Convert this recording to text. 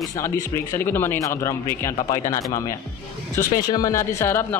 Is naka-disc brake, sa likod naman ay naka-drum brake yan, papakita natin mamaya. Suspension naman natin sa harap,